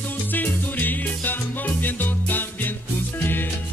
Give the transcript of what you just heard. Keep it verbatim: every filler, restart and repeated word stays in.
Tu cinturita, moviendo también tus pies.